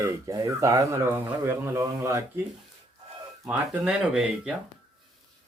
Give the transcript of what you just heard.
ഉപയോഗിക്കാം. ഇത് താഴ്ന്ന ലോഹങ്ങളെ ഉയർന്ന ലോഹങ്ങളാക്കി മാറ്റുന്നതിന് ഉപയോഗിക്കാം.